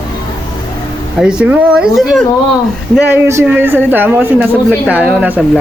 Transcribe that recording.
Ayusin mo, ayusin Ubusin mo. Hindi, ayusin mo yung salita mo kasi nasa vlog tayo, nasa vlog.